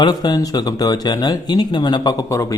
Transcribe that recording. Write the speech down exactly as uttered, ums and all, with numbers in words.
Hello friends, welcome to our channel. இன்னைக்கு நம்ம என்ன பார்க்க போகிறோம்?